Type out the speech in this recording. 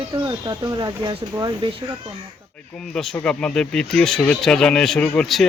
তো তাতে রাজি আছে, বয়স বেশি বা কম হোক। আলাইকুম দর্শক, আপনাদের প্রীতি ও শুভেচ্ছা জানিয়ে শুরু করছি।